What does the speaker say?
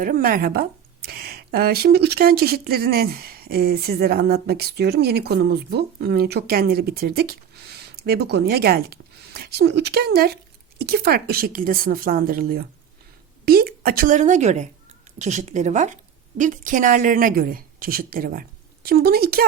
Merhaba. Şimdi üçgen çeşitlerini sizlere anlatmak istiyorum. Yeni konumuz bu. Çokgenleri bitirdik ve bu konuya geldik. Şimdi üçgenler iki farklı şekilde sınıflandırılıyor. Bir açılarına göre çeşitleri var. Bir de kenarlarına göre çeşitleri var. Şimdi bunu iki